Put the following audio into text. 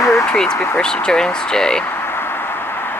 Her treats before she joins Jay.